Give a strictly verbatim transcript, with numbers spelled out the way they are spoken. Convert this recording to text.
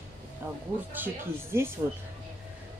Огурчики здесь вот.